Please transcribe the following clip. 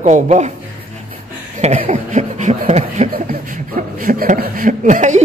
Narkoba. Nah.